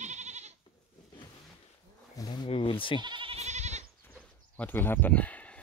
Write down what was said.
And then we will see what will happen.